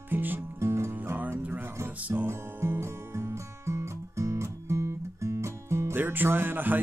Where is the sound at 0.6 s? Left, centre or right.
Right.